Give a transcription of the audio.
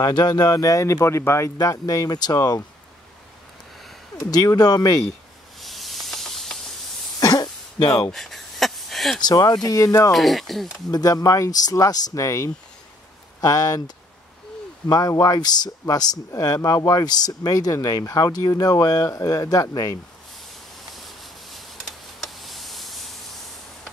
I don't know anybody by that name at all. Do you know me? No. So how do you know that my last name and my wife's maiden name? How do you know that name?